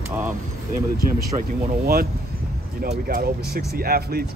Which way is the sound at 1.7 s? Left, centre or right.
Right.